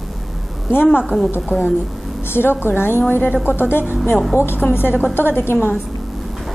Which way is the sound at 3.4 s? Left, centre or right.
Left.